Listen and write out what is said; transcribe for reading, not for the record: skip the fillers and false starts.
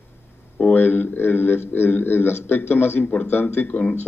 O el aspecto más importante.